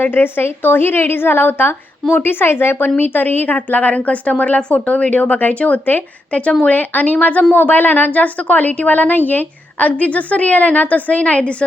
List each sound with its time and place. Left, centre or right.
0.0 s a woman's voice: left
3.0 s a woman's voice: left